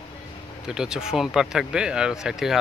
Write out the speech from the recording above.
তো এটা হচ্ছে ফ্রন্ট পার্ট থাকবে, আর সাইড থেকে।